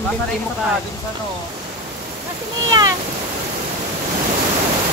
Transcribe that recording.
Basta rin sa province, ano? Basilia!